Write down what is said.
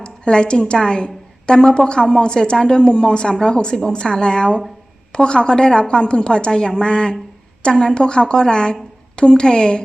และจริงใจ แต่เมื่อพวกเขามองเซียวจ้านด้วยมุมมอง 360 องศาแล้ว พวกเขาก็ได้รับความพึงพอใจอย่างมาก จากนั้นพวกเขาก็รัก ทุ่มเท